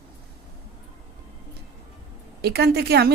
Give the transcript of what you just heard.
এখান থেকে আমি